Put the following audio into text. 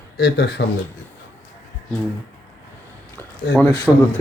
এটা সামনের দিক। অনেক সুন্দর।